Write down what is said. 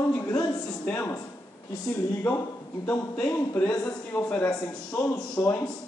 De grandes sistemas que se ligam. Então tem empresas que oferecem soluções.